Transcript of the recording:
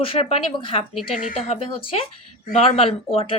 খোসার পানি এবং হাফ লিটার নিতে হবে হচ্ছে নর্মাল ওয়াটার।